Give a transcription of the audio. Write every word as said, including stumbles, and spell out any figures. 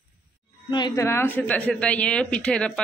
ᱱᱚᱜᱼᱚᱭ ᱛᱟᱨᱟ ᱥᱮᱛᱟᱜ ᱥᱮᱛᱟᱜ ᱤᱧ ᱟᱭᱳ ᱯᱤᱴᱷᱟᱹᱭ ᱨᱟᱯᱟᱜ।